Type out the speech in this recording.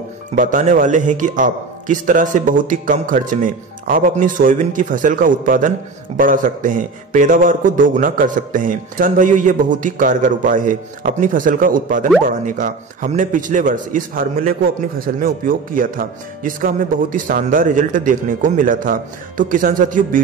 बताने वाले हैं कि आप किस तरह से बहुत ही कम खर्च में आप अपनी सोयाबीन की फसल का उत्पादन बढ़ा सकते हैं, पैदावार को दोगुना कर सकते हैं। किसान भाइयों, ये बहुत ही कारगर उपाय है अपनी फसल का उत्पादन बढ़ाने का। हमने पिछले वर्ष इस फार्मूले को अपनी फसल में उपयोग किया था, जिसका हमें बहुत ही शानदार रिजल्ट देखने को मिला था। तो किसान साथियों,